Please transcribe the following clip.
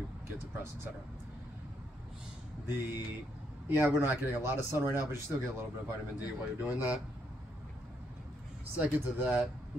get depressed, etc. Yeah, we're not getting a lot of sun right now, but you still get a little bit of vitamin D while you're doing that. Second to that,